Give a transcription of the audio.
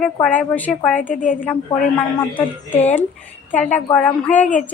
কড়াই বসিয়ে কড়াইতে দিয়ে দিলাম পরিমাণ মতো তেল। তেলটা গরম হয়ে গেছে।